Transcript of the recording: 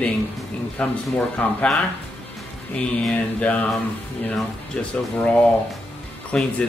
And comes more compact, and you know, just overall cleans it.